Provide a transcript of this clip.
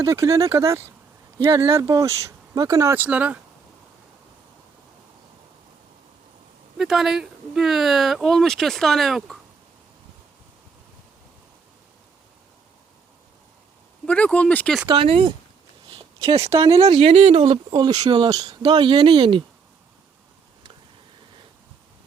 Dökülene kadar yerler boş. Bakın ağaçlara. Bir tane olmuş kestane yok. Bırak olmuş kestaneyi. Kestaneler yeni yeni oluşuyorlar. Daha yeni yeni.